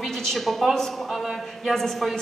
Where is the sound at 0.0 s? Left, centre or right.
Centre.